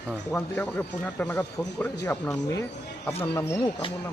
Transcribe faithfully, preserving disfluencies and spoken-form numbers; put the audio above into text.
ওখান থেকে আমাকে পৌনে আটটা নাগাদ ফোন করে যে আপনার মেয়ে, আপনার নাম অমুক। আমি বললাম।